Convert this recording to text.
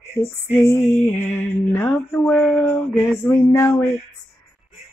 It's the end of the world as we know it.